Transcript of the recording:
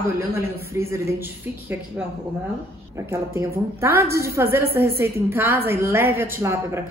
Olhando ali no freezer, identifique que aquilo é um cogumelo, para que ela tenha vontade de fazer essa receita em casa e leve a tilápia para